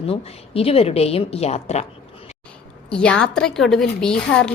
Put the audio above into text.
ഇരുവരുടെയും യാത്ര. യാത്രയ്ക്കൊടുവിൽ ബീഹാറിലെ.